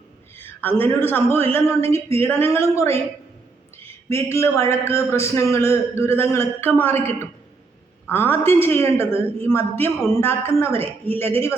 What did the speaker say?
അങ്ങനെ ഒരു സംഭവം ഇല്ലെന്നുണ്ടെങ്കിൽ പീഡനങ്ങളും കുറയും, വീട്ടിൽ വഴക്ക്, പ്രശ്നങ്ങൾ, ദുരിതങ്ങളൊക്കെ മാറിക്കിട്ടും. ആദ്യം ചെയ്യേണ്ടത് ഈ മദ്യം ഉണ്ടാക്കുന്നവരെ, ഈ ലഹരി.